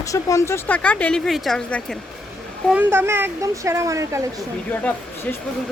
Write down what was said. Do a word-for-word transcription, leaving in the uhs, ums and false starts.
একশো পঞ্চাশ টাকা ডেলিভারি চার্জ। দেখেন, কম দামে একদম সেরা মানের কালেকশন। ভিডিওটা শেষ পর্যন্ত।